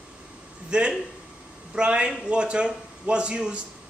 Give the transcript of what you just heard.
Then brine water was used.